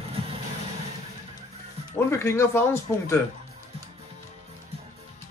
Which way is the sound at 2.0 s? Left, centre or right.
Centre.